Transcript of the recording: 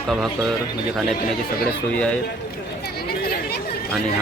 भाकर म्हणजे खाण्यापिण्याची सगळ्या सोयी आहेत. आणि हा.